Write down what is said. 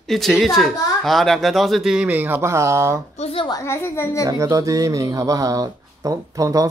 一起一起，好，两个都是第一名，好不好？不是，我才是真正的。两个都第一名，好不好？彤彤。